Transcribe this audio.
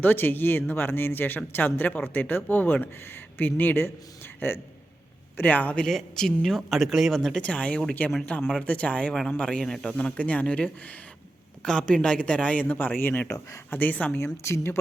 എന്തോ ചെയ്യേ എന്ന് പറഞ്ഞതിന് ശേഷം ചന്ദ്ര പുറത്തേട്ട് പോവുകയാണ്. പിന്നീട് രാവിലെ ചിന്നു അടുക്കളയിൽ വന്നിട്ട് ചായ കുടിക്കാൻ വേണ്ടിയിട്ട് അമ്മയുടെ അടുത്ത് ചായ വേണം പറയണം കേട്ടോ. നിനക്ക് ഞാനൊരു കാപ്പി ഉണ്ടാക്കി തരാം എന്ന് പറയണം കേട്ടോ. അതേസമയം ചിന്നു.